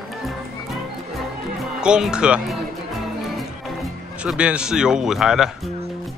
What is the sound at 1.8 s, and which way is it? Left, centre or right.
Speech, centre.